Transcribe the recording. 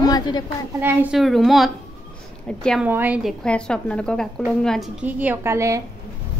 মই আজি দেখুৱাই এফালে আহিছোঁ ৰুমত। এতিয়া মই দেখুৱাই আছোঁ আপোনালোকক আকুলকনো আজি কি কি অঁকালে।